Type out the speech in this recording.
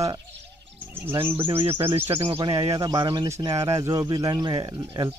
Line बनी हुई है। पहले स्टार्टिंग में पानी आया था, 12 महीने से नहीं आ रहा है। जो अभी लाइन में हेल्प।